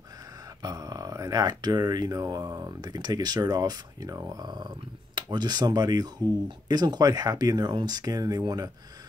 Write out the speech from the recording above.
An actor, that can take his shirt off, or just somebody who isn't quite happy in their own skin and they want to